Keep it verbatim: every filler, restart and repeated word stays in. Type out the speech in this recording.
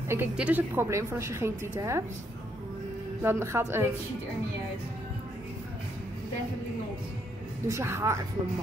En kijk, dit is het probleem van als je geen tieten hebt. Dan gaat een... Dit ziet er niet uit. Definitely not. Dus je haar even normaal.